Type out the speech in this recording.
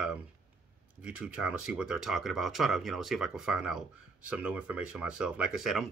YouTube channel, see what they're talking about. Try to, you know, see if I can find out some new information myself. Like I said, I'm